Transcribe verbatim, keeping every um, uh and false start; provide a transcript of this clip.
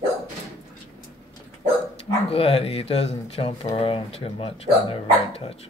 I'm glad he doesn't jump around too much whenever I touch.